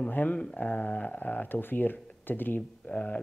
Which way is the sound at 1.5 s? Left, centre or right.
Left.